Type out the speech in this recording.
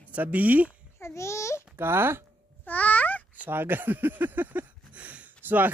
सभी का स्वागत।